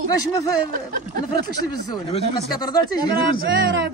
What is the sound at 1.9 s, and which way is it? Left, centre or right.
Speech, centre.